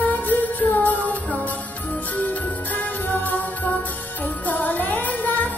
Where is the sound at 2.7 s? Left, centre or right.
Left.